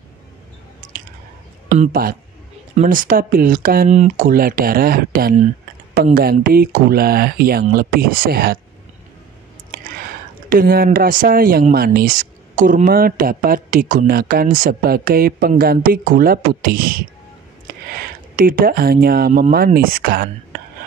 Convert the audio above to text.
4. Menstabilkan gula darah dan pengganti gula yang lebih sehat. Dengan rasa yang manis, kurma dapat digunakan sebagai pengganti gula putih. Tidak hanya memaniskan,